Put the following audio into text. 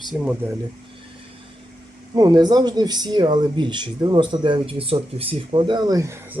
Всі моделі. Ну, не завжди всі, але більшість. 99% всіх моделей.